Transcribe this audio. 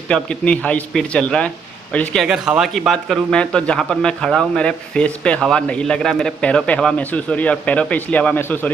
तो आप कितनी हाई स्पीड चल रहा है। और इसकी अगर हवा की बात करूँ मैं, तो जहाँ पर मैं खड़ा हूँ मेरे फेस पे हवा नहीं लग रहा है, मेरे पैरों पे हवा महसूस हो रही है। और पैरों पे इसलिए हवा महसूस हो रही है।